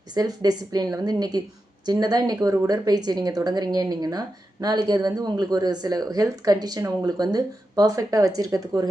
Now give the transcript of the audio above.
Self டிசிப்ளினில் வந்து இன்றைக்கி சின்னதாக இன்றைக்கி ஒரு உடற்பயிற்சியை நீங்கள் தொடங்குறீங்கன்னீங்கன்னா, நாளைக்கு அது வந்து உங்களுக்கு ஒரு சில ஹெல்த் கண்டிஷனை உங்களுக்கு வந்து பர்ஃபெக்டாக வச்சுருக்கிறதுக்கு ஒரு.